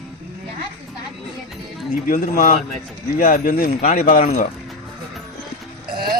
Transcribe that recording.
நீ இப்படி வந்துருமா திவ்யா, இப்படி வந்து உங்க கண்ணாடி பார்க்கறானுங்க.